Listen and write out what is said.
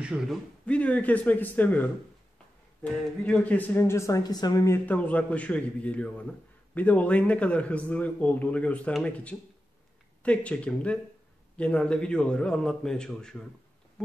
Düşürdüm. Videoyu kesmek istemiyorum. Video kesilince sanki samimiyetten uzaklaşıyor gibi geliyor bana. Bir de olayın ne kadar hızlı olduğunu göstermek için tek çekimde genelde videoları anlatmaya çalışıyorum.